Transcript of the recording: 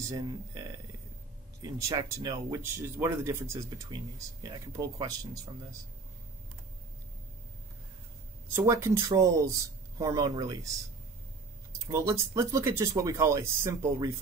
In check to know what are the differences between these. Yeah, I can pull questions from this. So what controls hormone release? Well, let's look at just what we call a simple reflex.